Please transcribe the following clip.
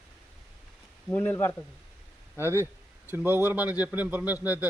3 నెలలు పడుతుంది. అది చిన్నబాబు గారు మనకు చెప్పిన ఇన్ఫర్మేషన్ అయితే.